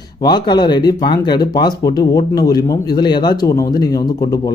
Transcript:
வாக்காளர் ID, PAN card, passport, ஓட்டுநர் உரிமம், இதில் ஏதாச்சும் ஒன்று வந்து நீங்கள் வந்து கொண்டு போகலாம்.